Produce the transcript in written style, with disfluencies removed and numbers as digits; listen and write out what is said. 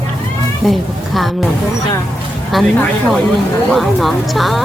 ได้บักขามแล้ว หันมาพ้ออิหยัง ว้าว น้องช้า